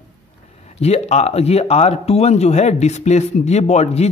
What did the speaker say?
ये R21 जो है डिस्प्लेस, ये